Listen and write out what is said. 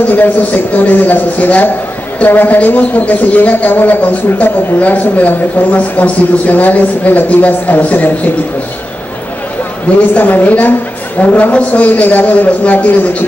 Diversos sectores de la sociedad, trabajaremos porque se lleve a cabo la consulta popular sobre las reformas constitucionales relativas a los energéticos. De esta manera, honramos hoy el legado de los mártires de